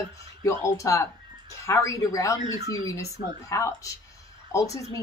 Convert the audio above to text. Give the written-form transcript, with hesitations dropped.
Your altar carried around with you in a small pouch. Altars mean